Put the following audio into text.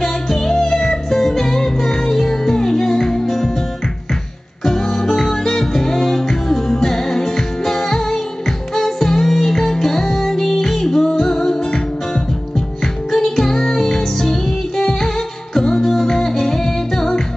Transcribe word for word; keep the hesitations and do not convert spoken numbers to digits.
かき集めた夢がこぼれてく My life 汗ばかりを繰り返してこの場へと。